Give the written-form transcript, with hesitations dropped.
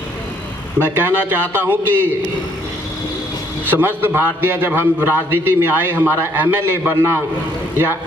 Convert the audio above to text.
मैं कहना चाहता हूं कि समस्त भारतीय जब हम राजनीति में आए, हमारा एमएलए बनना या।